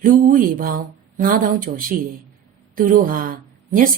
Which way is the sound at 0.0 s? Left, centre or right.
Right.